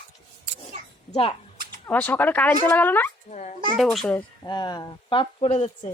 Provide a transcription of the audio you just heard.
যা। আবার সকালে কারেন্ট চলে গেল না, উঠে বসে রয়েছে। হ্যাঁ, পাপ করে যাচ্ছে।